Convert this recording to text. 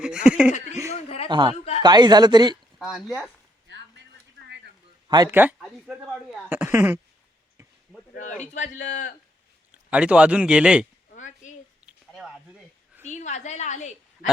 आम्ही छत्री घेऊन घरात हा पळू का? काही झालं तरी. आणल्यास? आहेत काय? आधी इकडचं पाडूया. 2:30 वाजलं. 2:30 वाजून गेले. हा, तेच. अरे वाजू दे. 3 वाजायला आले.